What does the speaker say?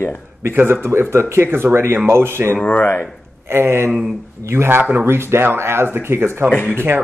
Because if the kick is already in motion, right, and you happen to reach down as the kick is coming, you can't